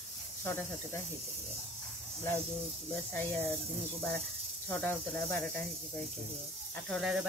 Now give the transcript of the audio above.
6ଟା 7ଟା ହେଇପାରିବ। ବ୍ଲାଉଜ୍ କିମ୍ବା ସାୟା ଦିନକୁ 6ଟା ହେଉଥିଲା, 12ଟା ହେଇପାରିବ, 8ଟାରେ।